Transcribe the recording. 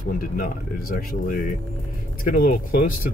One did not. It is actually, it's getting a little close to